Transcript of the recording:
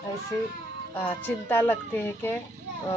ऐसी चिंता लगती है कि।